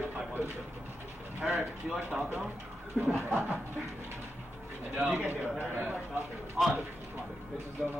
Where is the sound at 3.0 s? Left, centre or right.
Centre.